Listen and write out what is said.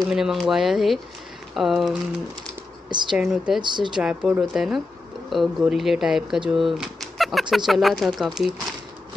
मैंने मंगवाया है स्टैंड होता है, जैसे ट्राइपॉड होता है ना, गोरिल्ले टाइप का, जो अक्सर चला था काफ़ी।